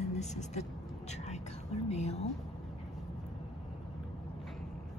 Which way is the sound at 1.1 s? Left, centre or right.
Left.